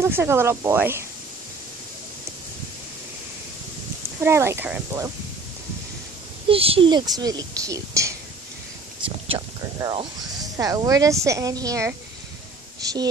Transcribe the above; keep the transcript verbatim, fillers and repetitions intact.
Looks like a little boy. But I like her in blue. She looks really cute. It's my Joker girl. So we're just sitting here. She